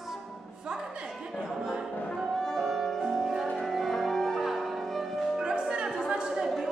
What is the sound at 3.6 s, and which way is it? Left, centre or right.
Music, centre.